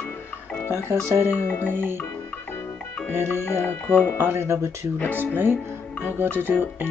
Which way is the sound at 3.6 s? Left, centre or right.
Left.